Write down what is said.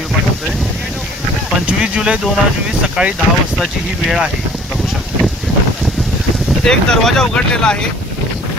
पाठवतोय. 25 जुलै 2024 सकाळी 10 वाजताची ही वेळ आहे, बघू शकता. एक दरवाजा उघडलेला आहे.